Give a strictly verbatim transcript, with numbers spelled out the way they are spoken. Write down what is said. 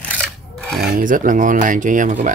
Đấy, rất là ngon lành cho anh em và các bạn.